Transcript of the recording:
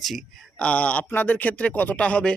আপনাদের ক্ষেত্রে কতটা হবে?